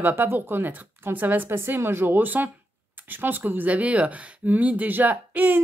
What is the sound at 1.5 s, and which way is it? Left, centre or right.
Speech, right.